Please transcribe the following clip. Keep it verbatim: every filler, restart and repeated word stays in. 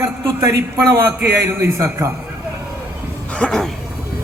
തകർത്തു തരിപ്പണമാക്കുകയായിരുന്നു ഈ സർക്കാർ.